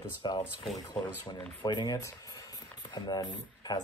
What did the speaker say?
This valve's fully closed when you're inflating it. And then as